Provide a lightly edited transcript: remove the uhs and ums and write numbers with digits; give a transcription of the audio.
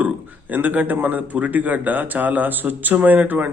ఎందుకంటే మన పురిటిగడ్డ చాలా స్వచ్ఛమైనటువంటి.